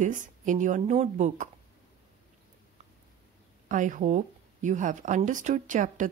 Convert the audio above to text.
This in your notebook. I hope you have understood chapter.